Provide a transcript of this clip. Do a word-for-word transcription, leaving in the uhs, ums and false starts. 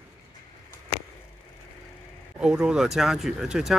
欧洲的家具，这家。